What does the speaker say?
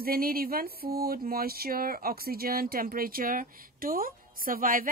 They need even food, moisture, oxygen, temperature to survive.